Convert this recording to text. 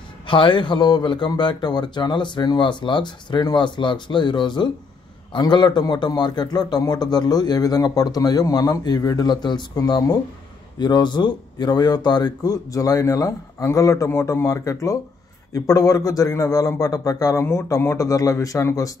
Hi, hello, welcome back to our channel Srinivas vlogs. Srinivas లాగ్స్లో ఈరోజు అంగళ్ళ tomato మార్కెట్లో tomato ధరలు ఏ విధంగా పడుతున్నాయో మనం ఈ వీడియోలో తెలుసుకుందాము. ఈరోజు 20వ తారీఖు జులై నెల. అంగళ్ళ టమోటా మార్కెట్లో ఇప్పటి వరకు జరిగిన వేలంపాట ప్రకారము టమోటా ధరల విషయానికి వస్తే.